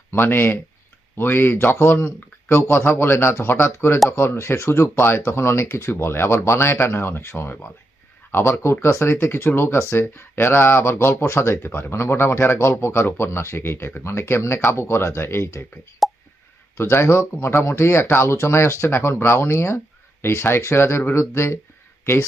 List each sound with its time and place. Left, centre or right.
0.1 s speech: left
16.0 s plop: centre
16.7 s speech: left